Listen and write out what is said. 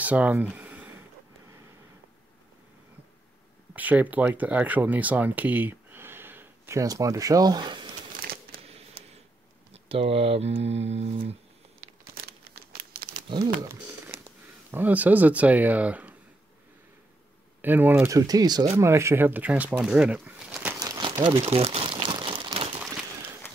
Nissan shaped like the actual Nissan Key transponder shell. So, well, it says it's a N102T, so that might actually have the transponder in it. That'd be cool.